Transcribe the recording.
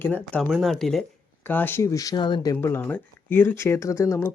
തമിഴ്നാട്ടിലെ കാശി വിശ്വനാഥൻ ടെമ്പിളാണ്. ഈ ഒരു ക്ഷേത്രത്തിൽ നമ്മൾ.